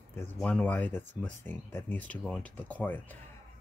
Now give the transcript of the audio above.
There's one wire that's missing that needs to go onto the coil.